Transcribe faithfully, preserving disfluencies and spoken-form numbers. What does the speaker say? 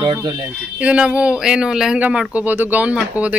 ದೊಡ್ಡದು ಲೆಂತ್. ಇದು ನಾವು ಏನು ಲೆಹಂಗಾ ಮಾಡ್ಕೋಬಹುದು, ಗೌನ್ ಮಾಡ್ಕೋಬಹುದು.